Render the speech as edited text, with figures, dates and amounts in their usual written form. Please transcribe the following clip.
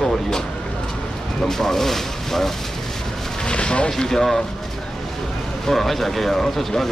你啊，200了，来啊，三收掉啊，好啊，海食鸡啊，我做一个。